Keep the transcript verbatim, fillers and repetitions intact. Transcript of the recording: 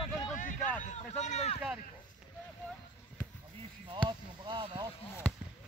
Cose complicate, pressatevi in scarico. Bravissima, ottimo, brava, ottimo.